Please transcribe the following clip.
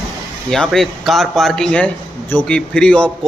यहाँ पे car parking है जो कि फ्री ऑफ।